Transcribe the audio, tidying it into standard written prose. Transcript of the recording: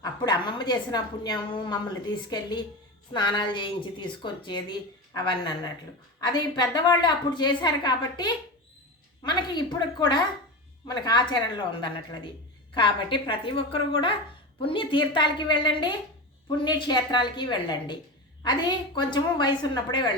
అప్పుడు అమ్మమ్మ చేసిన పుణ్యము మమ్మల్ని తీసుకెళ్ళి స్నానాలు చేయించి తీసుకొచ్చేది అవన్నీ అన్నట్లు. అది పెద్దవాళ్ళు అప్పుడు చేశారు కాబట్టి మనకి ఇప్పుడు కూడా మనకు ఆచరణలో ఉందన్నట్లు అది. కాబట్టి ప్రతి ఒక్కరు కూడా పుణ్యతీర్థాలకి వెళ్ళండి, పుణ్యక్షేత్రాలకి వెళ్ళండి. అది కొంచెము వయసు ఉన్నప్పుడే వెళ్ళండి.